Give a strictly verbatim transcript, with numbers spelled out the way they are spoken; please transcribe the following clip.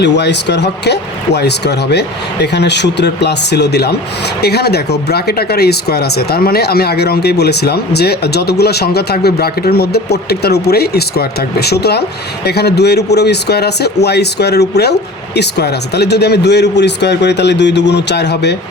Y square হককে Y square হবে। এখানে সূত্রের প্লাস ছিল, দিলাম। এখানে দেখো, ব্র্যাকেট আকারে স্কোয়ার আছে, তার মানে আমি আগের অঙ্কেই বলেছিলাম যে যতগুলো সংখ্যা থাকবে ব্র্যাকেটের মধ্যে, প্রত্যেকটার উপরেই স্কোয়ার থাকবে। সুতরাং এখানে দুইয়ের উপরেও স্কোয়ার আছে, ওয়াই স্কোয়ারের উপরেও স্কোয়ার আছে। তাহলে যদি আমি দুইয়ের উপর স্কোয়ার করি, তাহলে দুই দুগুণ চার হবে।